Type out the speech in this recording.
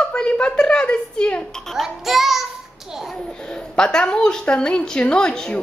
Полип от радости? Потому что нынче ночью.